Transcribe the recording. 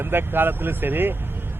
எந்த காலத்திலும் சரி.